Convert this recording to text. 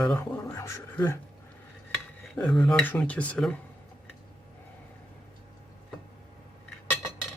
Bismillahirrahmanirrahim. Şöyle bir evvela şunu keselim.